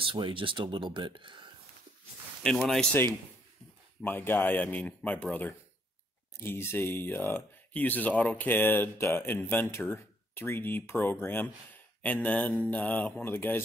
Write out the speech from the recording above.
Way just a little bit. And when I say my guy, I mean my brother. He uses AutoCAD Inventor 3D program, and then one of the guys